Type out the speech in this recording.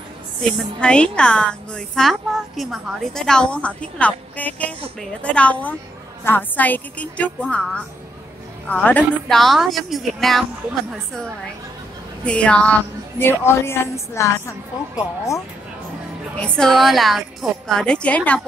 Thì mình thấy là người Pháp á, khi mà họ đi tới đâu á, họ thiết lập cái thuộc địa tới đâu á, là họ xây cái kiến trúc của họ ở đất nước đó, giống như Việt Nam của mình hồi xưa vậy. Thì New Orleans là thành phố cổ, ngày xưa là thuộc đế chế.